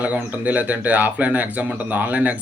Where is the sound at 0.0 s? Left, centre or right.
Right.